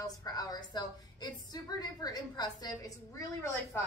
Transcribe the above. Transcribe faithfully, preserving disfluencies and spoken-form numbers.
Per hour. So it's super duper impressive. It's really, really fun.